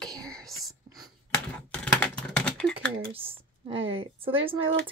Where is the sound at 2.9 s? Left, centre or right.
Right.